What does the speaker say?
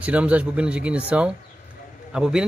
Tiramos as bobinas de ignição. A bobina